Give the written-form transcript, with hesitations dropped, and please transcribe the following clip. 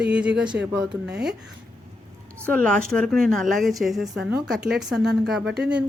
ఈజీగా షేప్ అవుతున్నాయి. So last వరకు నేను అలాగే చేసేస్తాను. కట్లెట్స్ అన్నాను కాబట్టి నేను.